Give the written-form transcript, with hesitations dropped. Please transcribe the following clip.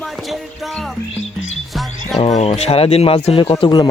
ও, সারাদিন মাছ ধরলে কতগুলো?